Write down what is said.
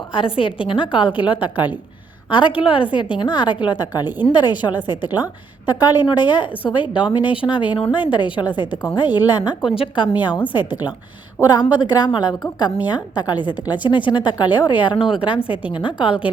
அரிசி எடுத்திங்கன்னா 1/4 கிலோ தக்காளி, அரை கிலோ அரிசி எடுத்திங்கன்னா அரை கிலோ தக்காளி, இந்த ரேஷியோவில் சேர்த்துக்கலாம். தக்காளியினுடைய சுவை டாமினேஷனாக வேணும்னா இந்த ரேஷியோவில் சேர்த்துக்கோங்க, இல்லைன்னா கொஞ்சம் கம்மியாகவும் சேர்த்துக்கலாம். ஒரு 50 கிராம் அளவுக்கும் கம்மியாக தக்காளி சேர்த்துக்கலாம். சின்ன சின்ன தக்காளியாக ஒரு 200 கிராம் சேர்த்திங்கன்னா 1/4 கிலோ.